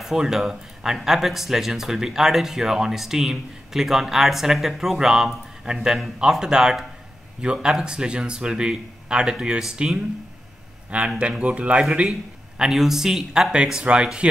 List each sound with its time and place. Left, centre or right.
0.0 s speech: centre
11.1 s speech: centre